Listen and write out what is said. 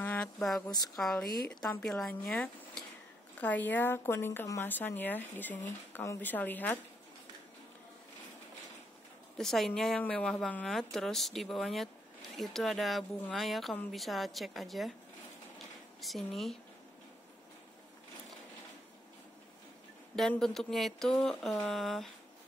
Bagus sekali tampilannya, kayak kuning keemasan ya di sini. Kamu bisa lihat desainnya yang mewah banget. Terus di bawahnya itu ada bunga ya, kamu bisa cek aja di sini. Dan bentuknya itu